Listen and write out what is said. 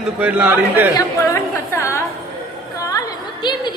போயிடலாம் அப்படின்ட்டு போலான்னு பார்த்தா கால் இன்னும் தீ.